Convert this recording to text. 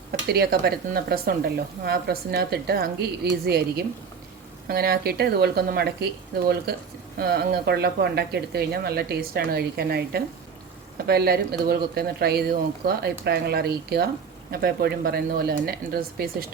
പത്തിരിയൊക്കെ പരത്തുന്ന പ്രസ്സുണ്ടല്ലോ, ആ പ്രസ്സിനകത്തിട്ട് എങ്കിൽ ഈസി ആയിരിക്കും. അങ്ങനെ ആക്കിയിട്ട് ഇതുപോലൊന്ന് മടക്കി ഇതുപോലക്ക് അങ്ങ് കുഴലപ്പം ഉണ്ടാക്കിയെടുത്ത് കഴിഞ്ഞാൽ നല്ല ടേസ്റ്റാണ് കഴിക്കാനായിട്ട്. അപ്പോൾ എല്ലാവരും ഇതുപോലൊക്കെ ഒന്ന് ട്രൈ ചെയ്ത് നോക്കുക, അഭിപ്രായങ്ങൾ അറിയിക്കുക. അപ്പോൾ എപ്പോഴും പറയുന്ന പോലെ തന്നെ എന്റെ റെസിപ്പീസ്.